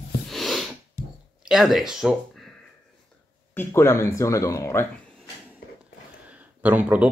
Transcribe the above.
E adesso, piccola menzione d'onore per un prodotto.